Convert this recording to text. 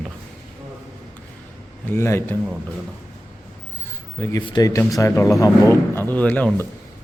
എല്ലാ ഐറ്റങ്ങളും ഉണ്ട് കേട്ടോ. ഗിഫ്റ്റ് ഐറ്റംസ് ആയിട്ടുള്ള സംഭവം അതും ഇതെല്ലാം ഉണ്ട്.